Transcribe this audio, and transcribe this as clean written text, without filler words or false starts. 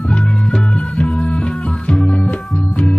(no speech)